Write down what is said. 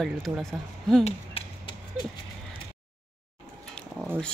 कर लो थोड़ा सा। और।